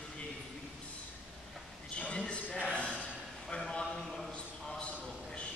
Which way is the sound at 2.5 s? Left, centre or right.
Left.